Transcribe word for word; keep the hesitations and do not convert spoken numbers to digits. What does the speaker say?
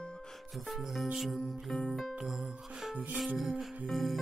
Zu Fleisch und Blut, doch ich steh hier.